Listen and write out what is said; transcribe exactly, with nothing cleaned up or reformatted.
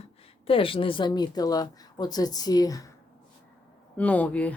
Теж не замітила оце ці нові.